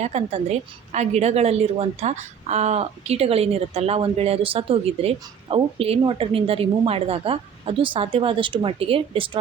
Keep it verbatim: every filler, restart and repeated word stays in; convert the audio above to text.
ಯಾಕಂತಂದರೆ ಆ ಗಿಡಗಳಲ್ಲಿರುವಂಥ ಆ ಕೀಟಗಳೇನಿರುತ್ತಲ್ಲ, ಒಂದು ವೇಳೆ ಅದು ಸತ್ತು ಹೋಗಿದ್ದರೆ ಅವು ಪ್ಲೇನ್ ವಾಟರ್ನಿಂದ ರಿಮೂವ್ ಮಾಡಿದಾಗ ಅದು ಸಾಧ್ಯವಾದಷ್ಟು ಮಟ್ಟಿಗೆ ಡಿಸ್ಟ್ರಾಯ್.